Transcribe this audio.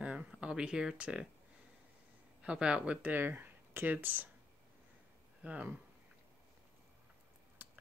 I'll be here to help out with their kids.